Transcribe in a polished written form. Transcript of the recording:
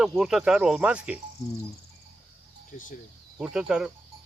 Kurt atar olmaz ki. Kesinlikle. Kurt atar.